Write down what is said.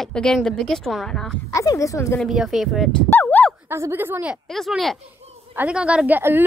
We're getting the biggest one right now. I think this one's gonna be your favorite. Woo, woo! That's the biggest one yet. Biggest one yet. I think I gotta get a